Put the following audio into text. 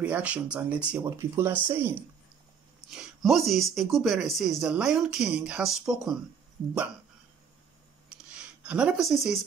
Reactions and let's hear what people are saying. Moses Egubere says, the Lion King has spoken. Bam. Another person says,